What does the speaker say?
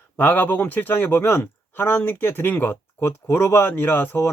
마가복음 7장에 보면 하나님께 드린 것, 곧 고르반이라.